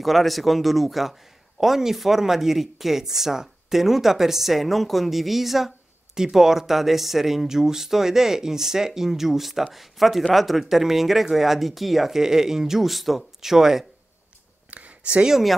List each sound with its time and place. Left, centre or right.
0.0 s speech: centre
14.7 s a sound: right
15.2 s speech: centre